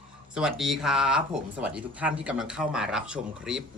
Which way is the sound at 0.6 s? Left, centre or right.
Centre.